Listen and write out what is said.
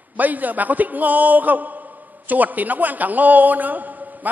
Bây giờ bà có thích ngô không? Chuột thì nó cũng ăn cả ngô nữa.